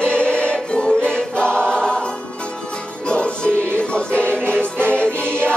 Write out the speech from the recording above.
De pureza, los hijos que en este día.